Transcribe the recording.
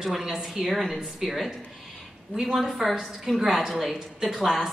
Joining us here and in spirit, we want to first congratulate the class.